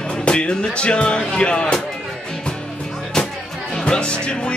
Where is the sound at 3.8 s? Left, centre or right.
Left.